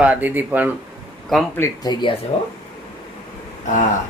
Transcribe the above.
આ દીદી પણ કમ્પ્લીટ થઈ ગયા છે હો. હા.